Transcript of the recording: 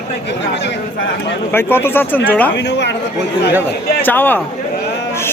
ভাই, কত চাচ্ছেন জোড়া? চাওয়া।